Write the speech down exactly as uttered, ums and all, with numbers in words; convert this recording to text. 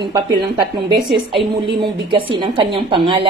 Papel ng tatlong beses ay muli mong bigkasin ang kanyang pangalan.